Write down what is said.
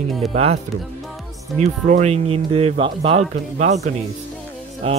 In the bathroom, new flooring in the balconies.